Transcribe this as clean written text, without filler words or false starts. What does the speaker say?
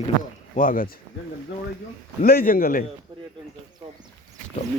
इकडं वाघाचं लय जंगल आहे.